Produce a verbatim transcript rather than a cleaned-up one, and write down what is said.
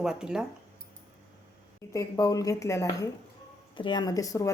सुरुवातीला इथे एक बाऊल घेतलेला आहे, तर यामध्ये सुरुवात.